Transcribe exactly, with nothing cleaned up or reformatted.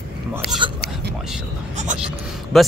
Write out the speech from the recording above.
माशाल्लाह माशाल्लाह माशाल्लाह। बस।